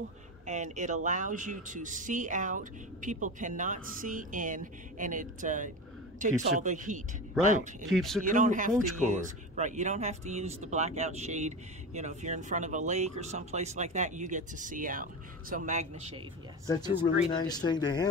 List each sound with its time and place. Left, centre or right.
0.5 s speech: right
7.9 s speech: centre
8.3 s speech: right
16.6 s speech: centre